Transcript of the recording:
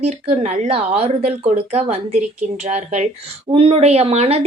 நல்ல ஆறுதல் கொடுக்க வந்திருக்கின்றார்கள். உன்னுடைய மனதில்.